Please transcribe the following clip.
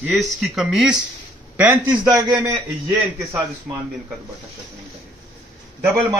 ये इसकी कमीज 35 धागे में, ये इनके साथ उस्मान भी इनका दुपट्टा शिफॉन का है डबल।